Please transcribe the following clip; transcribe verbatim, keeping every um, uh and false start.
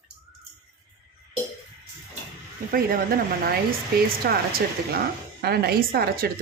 இப்போ இதை வந்து நம்ம நைஸ் பேஸ்ட்டாக அரைச்சி எடுத்துக்கலாம். நல்லா நைஸாக அரைச்சி எடுத்து.